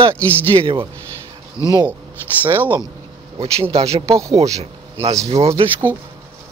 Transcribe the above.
Из дерева. Но в целом очень даже похоже на звездочку.